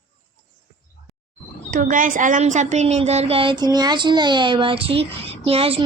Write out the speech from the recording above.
તો ગાઈસ, આલમસા પીરની દરગાહેથી ન્યાજ લઈ આવ્યા છીએ. ન્યાજ.